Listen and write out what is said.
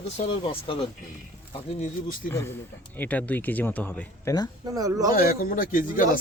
Sir মাছ খাবেন, আপনি নিজে বুঝতে পারবেন ওটা। এটা 2 কেজি মতো হবে, তাই না? না, এখন মনে হয় কেজি।